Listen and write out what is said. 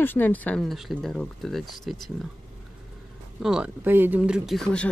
Уж, наверное, сами нашли дорогу туда, действительно. Ну ладно, поедем других